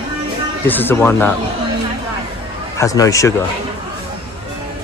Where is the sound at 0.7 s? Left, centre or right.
Centre.